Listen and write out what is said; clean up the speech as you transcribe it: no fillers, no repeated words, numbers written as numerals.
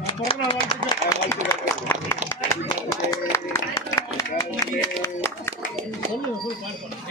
பிறந்தநாள் வாழ்த்துக்கள்.